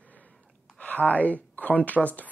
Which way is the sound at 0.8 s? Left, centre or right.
Left.